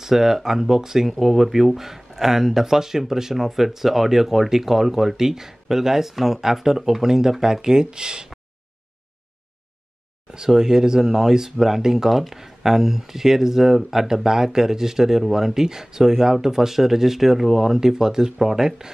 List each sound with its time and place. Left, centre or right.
0.0 s speech: centre
10.3 s speech: right
17.7 s speech: centre